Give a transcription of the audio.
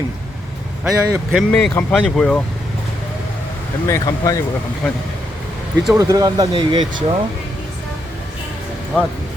아니, 뱀메인 간판이 보여. 뱀메인 간판이 보여, 간판이. 이쪽으로 들어간다는 얘기겠죠. 아.